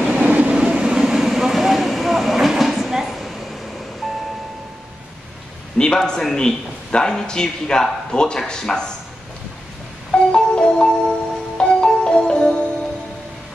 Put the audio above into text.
ご協力をお願いします。 2番線に大日行きが到着します。